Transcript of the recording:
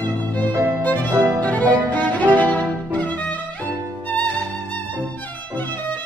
(no speech)